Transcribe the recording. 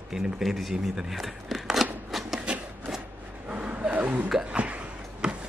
Ini bukanya di sini ternyata. Buka.